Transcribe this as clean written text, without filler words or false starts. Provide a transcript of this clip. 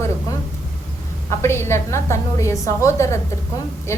அப்படி இல்லாட்டினா தன்னுடைய சகோதரத்திற்கும்.